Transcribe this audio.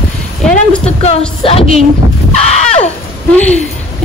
Yan ang gusto ko, saging. Ah!